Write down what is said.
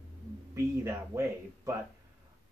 be that way, but